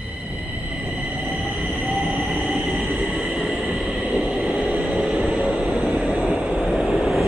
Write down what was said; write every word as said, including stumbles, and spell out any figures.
(no speech)